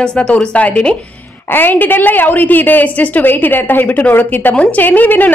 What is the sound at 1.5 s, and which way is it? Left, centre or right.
A woman's voice, left.